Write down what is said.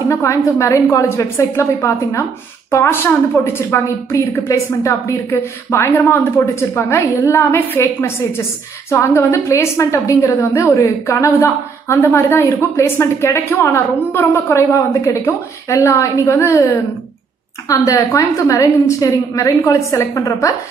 பார்த்தீங்கன்னா Coimbatore marine college வெப்சைட்ல போய் பார்த்தீங்கன்னா பாஷா வந்து போட்டு வச்சிருப்பாங்க, இப்படி இருக்கு பிளேஸ்மெண்ட், அப்படி இருக்கு, பயங்கரமா வந்து போட்டு வச்சிருப்பாங்க. எல்லாமே fake messages. So அங்க வந்து பிளேஸ்மெண்ட் அப்படிங்கிறது வந்து ஒரு கனவு தான், அந்த மாதிரி தான் இருக்கும். பிளேஸ்மெண்ட் கிடைக்கும், ஆனா ரொம்ப ரொம்ப குறைவா வந்து கிடைக்கும். எல்லாம் இன்னைக்கு வந்து அந்த Coimbatore marine engineering marine college select பண்றப்ப.